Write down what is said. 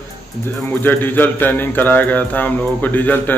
मुझे diesel training कराया गया था। हम लोगों को डीजल।